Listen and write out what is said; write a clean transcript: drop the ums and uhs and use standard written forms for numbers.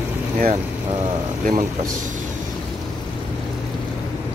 Yan, lemongrass.